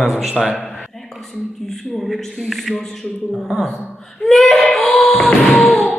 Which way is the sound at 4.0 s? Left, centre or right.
Centre.